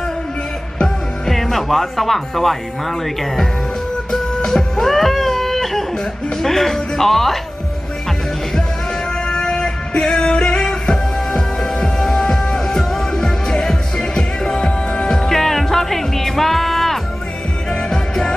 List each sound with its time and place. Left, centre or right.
0.8 s speech: centre
4.1 s music: centre
6.3 s speech: centre
9.2 s music: left
15.1 s music: centre
17.6 s music: left